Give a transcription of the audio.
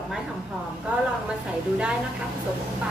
ไม้หอมๆก็ลองมาใส่ดูได้นะคะผสมลงไป